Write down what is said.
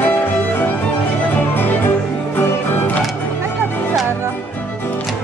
Come cade in terra?